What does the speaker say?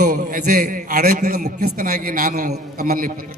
As A ಆಡಳಿತದ ಮುಖ್ಯಸ್ಥನಾಗಿ ನಾನು ತಮ್ಮಲ್ಲಿ.